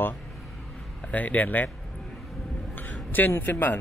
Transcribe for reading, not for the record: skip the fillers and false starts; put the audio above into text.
Đây, đèn led. Trên phiên bản.